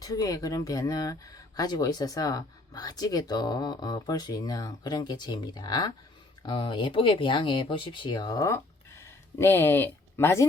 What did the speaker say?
특유의 그런 변을 가지고 있어서 멋지게 또 볼 수 있는 그런 개체입니다. 예쁘게 배양해 보십시오. 네, 마진.